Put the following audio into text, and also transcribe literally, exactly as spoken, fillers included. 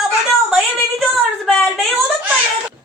Abone olmayı ve videolarımızı beğenmeyi unutmayın.